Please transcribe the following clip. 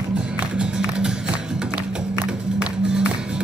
(no speech)